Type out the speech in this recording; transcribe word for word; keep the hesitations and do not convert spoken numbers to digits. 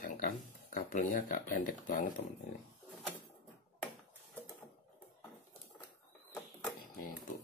Kan kabelnya agak pendek banget teman ini. Ini untuk